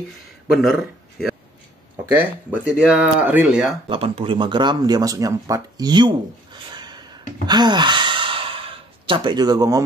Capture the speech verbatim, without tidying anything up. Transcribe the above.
Bener ya. Oke, berarti dia real ya. delapan puluh lima gram, dia masuknya empat U. Hah, capek juga gua ngomong.